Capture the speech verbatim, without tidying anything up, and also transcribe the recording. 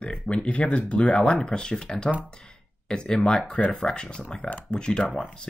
When if you have this blue outline, you press Shift Enter, it, it might create a fraction or something like that, which you don't want. So